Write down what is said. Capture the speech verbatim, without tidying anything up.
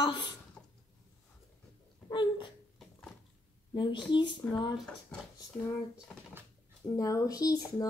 Off. Oink. No, he's not. Snort. No, he's not.